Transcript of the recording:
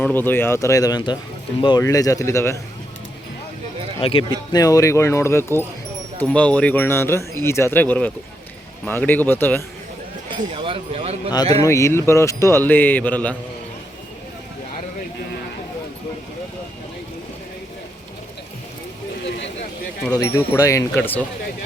ನೋಡ್ಬೋದು ಯಾವ ಥರ ಇದ್ದಾವೆ ಅಂತ. ತುಂಬ ಒಳ್ಳೆ ಜಾತಿಲಿದ್ದಾವೆ. ಹಾಗೆ ಬಿತ್ತನೆ ಹೋರಿಗಳು ನೋಡಬೇಕು, ತುಂಬ ಹೋರಿಗಳ್ನ ಅಂದರೆ ಈ ಜಾತ್ರೆಗೆ ಬರಬೇಕು. ಮಾಗಡಿಗೂ ಬರ್ತವೆ, ಆದ್ರೂ ಇಲ್ಲಿ ಬರೋಷ್ಟು ಅಲ್ಲಿ ಬರಲ್ಲ. ನೋಡೋದು, ಇದು ಕೂಡ ಹೆಣ್ಣು ಕಡಸು.